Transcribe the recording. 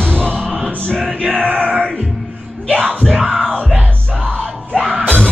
Once again,